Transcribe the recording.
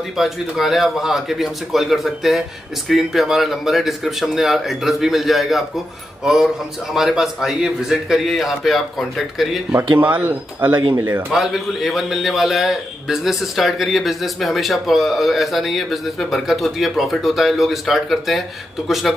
पांचवी दुकान है, आप वहाँ आके भी हमसे कॉल कर सकते हैं। स्क्रीन पे हमारा नंबर है, डिस्क्रिप्शन में एड्रेस भी मिल जाएगा आपको। और हम हमारे पास आइए, विजिट करिए, यहाँ पे आप कांटेक्ट करिए। बाकी माल अलग ही मिलेगा, माल बिल्कुल A1 मिलने वाला है। बिजनेस स्टार्ट करिए, बिजनेस में हमेशा ऐसा नहीं है, बिजनेस में बरकत होती है, प्रॉफिट होता है। लोग स्टार्ट करते हैं तो कुछ ना।